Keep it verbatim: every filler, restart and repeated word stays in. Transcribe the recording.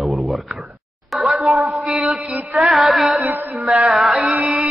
ور ورکړ. واذكر في الكتاب إسماعيل.